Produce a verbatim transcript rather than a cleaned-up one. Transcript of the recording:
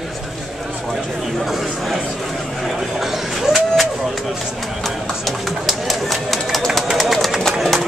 Probably the fastest thing I have. So.